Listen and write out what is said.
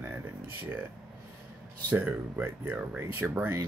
it and shit. So, what, you erase your brain?